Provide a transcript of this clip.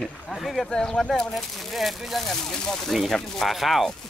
นี่เวียดใส่ของวันได้ มันเฮ็ดกินได้ คือยังไงเห็นบ่ นี่ครับ ปลาข้าว